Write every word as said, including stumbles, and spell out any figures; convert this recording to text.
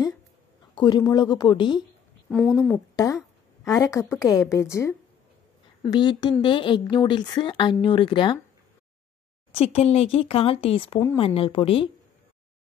കുരുമുളക് പൊടി, മൂന്ന് മുട്ട, അര കപ്പ് കാബേജ്, വീറ്റിന്റെ എഗ് നൂഡിൽസ് അഞ്ഞൂറ് ഗ്രാം, ചിക്കനിലേക്ക് കാൽ ടീസ്പൂൺ മഞ്ഞൾപ്പൊടി.